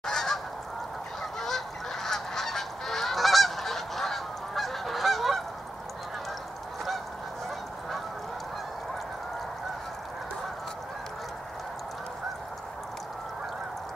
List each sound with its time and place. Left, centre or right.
0.0 s goose: centre
2.0 s goose: centre